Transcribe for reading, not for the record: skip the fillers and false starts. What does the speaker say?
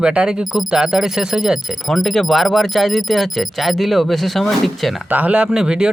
Battery কি খুব তাড়াতাড়ি শেষ হয়ে যাচ্ছে? ফোনটিকে বারবার চার্জ দিতে হচ্ছে, চার্জ দিলেও বেশি সময় টিকছে না? তাহলে আপনি ভিডিও।